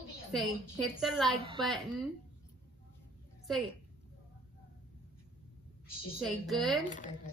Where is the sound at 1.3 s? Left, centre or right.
Centre.